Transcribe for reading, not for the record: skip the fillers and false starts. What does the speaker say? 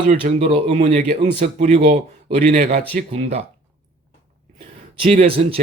줄 정도로 어머니에게 응석 부리고 어린애같이 군다. 집에선.